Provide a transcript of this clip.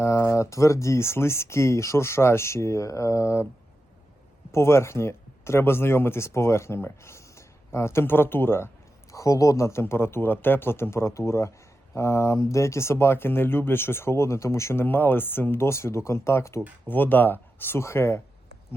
Тверді, слизькі, шуршащі поверхні. Треба знайомитись з поверхнями. Температура, холодна температура, тепла температура. Деякі собаки не люблять щось холодне, тому що не мали з цим досвіду, контакту. Вода, сухе.